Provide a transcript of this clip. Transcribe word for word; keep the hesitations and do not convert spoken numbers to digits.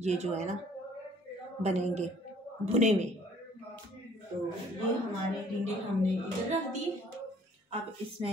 ये जो है ना बनेंगे भुने में। तो ये हमारे टिंडे हमने इधर रख दिए। अब इसमें।